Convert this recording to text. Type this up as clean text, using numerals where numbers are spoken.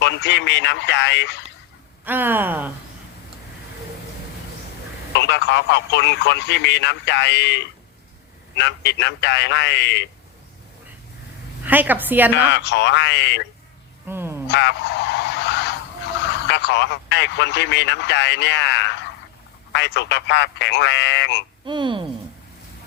คนที่มีน้ำใจ อ่า ผมก็ขอขอบคุณคนที่มีน้ำใจน้ำจิตน้ำใจให้ ให้กับเซียน ก็ เนาะ ขอให้ อืม ครับ ก็ขอให้คนที่มีน้ำใจเนี่ย ให้สุขภาพแข็งแรง อืม